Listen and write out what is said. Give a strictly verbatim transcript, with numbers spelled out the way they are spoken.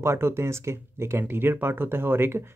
Part होते हैं इसके, एक एंटीरियर पार्ट होता है और एक।